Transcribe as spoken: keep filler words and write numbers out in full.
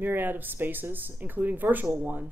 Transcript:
Myriad of spaces, including virtual ones.